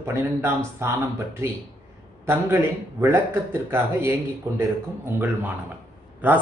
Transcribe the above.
12ஆம் ஸ்தானம் பற்றி தங்களின் விளக்கத்திற்காக ஏங்கிக் கொண்டிருக்கும் உங்கள் மாணவன்.